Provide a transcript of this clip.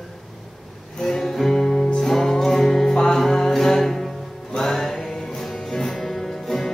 เห็น ท้องฟ้านั้นไหม